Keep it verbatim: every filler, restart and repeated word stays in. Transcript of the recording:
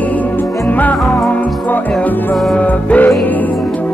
In my arms forever, babe.